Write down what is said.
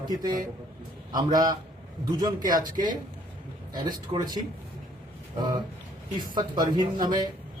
ভিত্তিতে আমরা দুজনকে আজকে অ্যারেস্ট করেছি। ইফফত পারভিন নামে।